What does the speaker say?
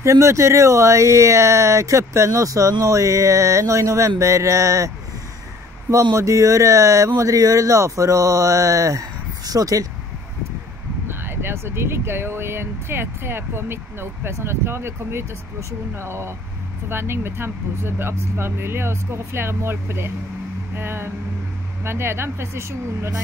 Dere møter Røa i cupen også nå i november. Hva må dere gjøre da for å slå til? Nei, altså, de ligger jo i en 3-3 på midten og oppe, sånn at klarer vi å komme ut av situasjonen og få vending med tempo, så det bør absolutt være mulig å skåre flere mål på de. Men det er den presisjonen og den.